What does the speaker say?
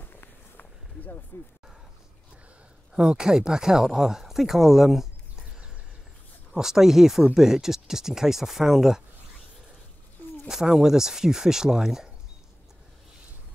Okay, back out. I think I'll stay here for a bit, just in case I found where there's a few fish lying.